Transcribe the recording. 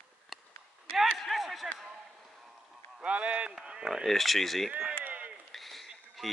Yes. Well in. Right, here's Cheesy. He